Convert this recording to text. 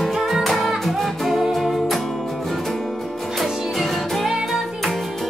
叶えて走るメロディー。